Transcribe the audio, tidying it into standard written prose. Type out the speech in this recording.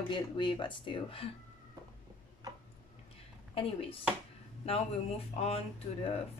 Weird way, but still. Anyways, now we'll move on to the